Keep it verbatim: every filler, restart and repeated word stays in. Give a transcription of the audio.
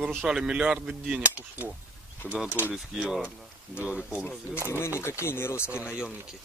Разрушали, миллиарды денег ушло. Когда готовились к Евро, делали полностью. И мы никакие не русские наемники.